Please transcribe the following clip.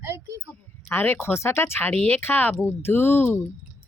কি খাবো? আরে খোসাটা ছাড়িয়ে খা বুদ্ধু।